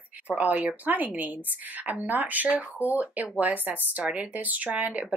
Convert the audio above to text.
For all your planning needs. I'm not sure who it was that started this trend, but